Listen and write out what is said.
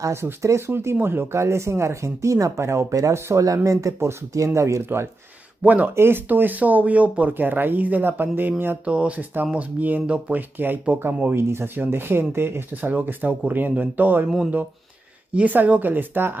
a sus tres últimos locales en Argentina para operar solamente por su tienda virtual. Bueno, esto es obvio porque a raíz de la pandemia todos estamos viendo pues que hay poca movilización de gente. Esto es algo que está ocurriendo en todo el mundo y es algo que le está